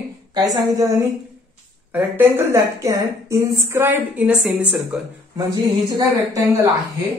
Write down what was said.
काय सांगितलं त्यांनी? Rectangle that can inscribe in a semi circle. म्हणजे हे जे काय रेक्टँगल आहे.